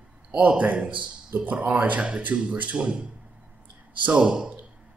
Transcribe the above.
All things. The Quran chapter 2 verse 20. So,